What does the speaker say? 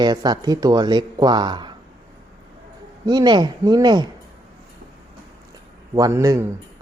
สัตว์ที่ตัวเล็กกว่า นี่แน่ นี่แน่ วันหนึ่ง